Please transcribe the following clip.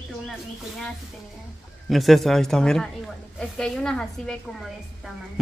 Una, mi cuñada sí tenía. Es esta, ahí está, miren. Ajá, igualito. Es que hay unas así, ve, como de ese tamaño.